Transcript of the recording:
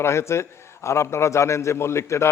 হয়েছে। আর আপনারা জানেন যে মল্লিক ট্রেডার্স।